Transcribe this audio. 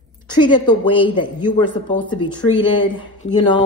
Treated the way that you were supposed to be treated, you know.